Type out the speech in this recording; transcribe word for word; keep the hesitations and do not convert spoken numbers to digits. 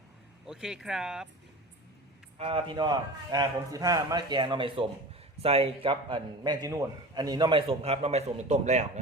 โอเคครับ อ่าพี่น้องอ่าผมสิพามาแกงหน่อไม้ส้มใส่กับอันแมงจีนูนอันนี้หน่อไม้ส้มครับหน่อไม้ส้มนี่ต้มแล้ว